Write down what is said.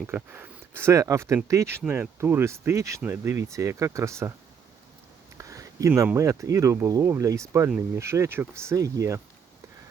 Все автентичне, туристичне. Дивіться, яка краса. І намет, і риболовля, і спальний мішечок, все є.